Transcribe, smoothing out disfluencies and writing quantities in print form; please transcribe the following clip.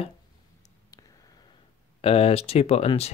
There's two buttons